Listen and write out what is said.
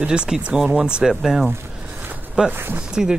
It just keeps going one step down. But see, they're